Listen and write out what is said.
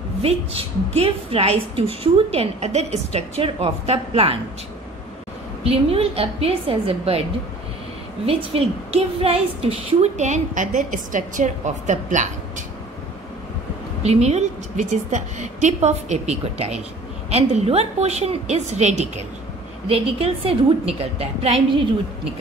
Which give rise to shoot and other structure of the plant. Plumule appears as a bud which will give rise to shoot and other structure of the plant. Plumule, which is the tip of epicotyl, and the lower portion is radicle. Radicle से root निकलता है, primary root.